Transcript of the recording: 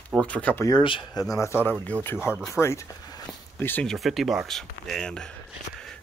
Worked for a couple years, and then I thought I would go to Harbor Freight. These things are 50 bucks, and